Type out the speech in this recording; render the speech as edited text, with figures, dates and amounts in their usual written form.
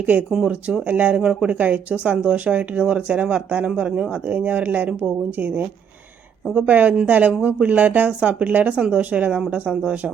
Cake മുറിച്ചു, എല്ലാവരും കൂടെ കൂടി കഴിച്ചു, സന്തോഷമായിട്ടിരുന്ന് കുറച്ച് നേരം വർത്തമാനം പറഞ്ഞു. അത് കഴിഞ്ഞ് അവരെല്ലാവരും പോവുകയും ചെയ്തേ. നമുക്ക് എന്തായാലും പിള്ളേരുടെ സന്തോഷമല്ലേ നമ്മുടെ സന്തോഷം.